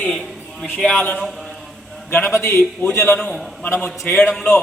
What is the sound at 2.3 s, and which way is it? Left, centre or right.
Speech, left.